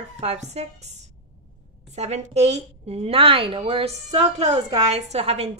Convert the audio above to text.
5, 6, 7, 8, 9. We're so close, guys, to having